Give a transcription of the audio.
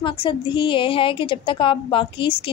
मकसद ही ये है कि जब तक आप बाकी स्किन।